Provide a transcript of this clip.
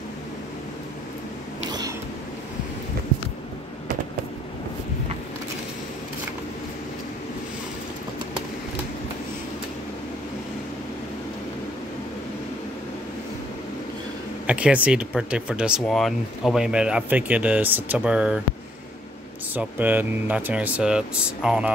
I can't see the birthday for this one. Oh, wait a minute. I think it is September something, 1996. I don't know.